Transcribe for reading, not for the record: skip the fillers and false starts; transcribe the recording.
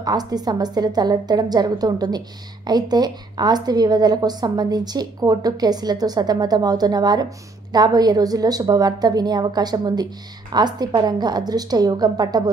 ఆస్తి సమస్యలు తలెత్తడం జరుగుతూ ఉంటుంది. అయితే ఆస్తి వివాదాలకు సంబంధించి కోర్టు కేసులతో సతమతం అవుతున్న వారు రాబోయే రోజుల్లో శుభవార్త వినే అవకాశం ఉంది. ఆస్తి పరంగా అదృష్ట యోగం పట్టబోతుంది.